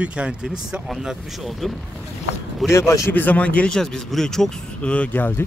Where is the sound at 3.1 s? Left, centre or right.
Left.